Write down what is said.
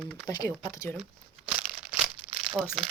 Başka yok, patlatıyorum. Olsun.